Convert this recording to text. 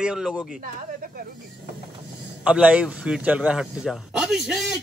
रही है उन लोगों की। ना, मैं तो करूंगी। अब लाइव फीड चल रहा है, हट जा। अभिषेक।